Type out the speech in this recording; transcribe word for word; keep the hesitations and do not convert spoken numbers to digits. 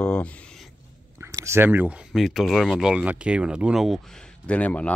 zemlju, mi to zovemo dole na keju na Dunavu, gde nema.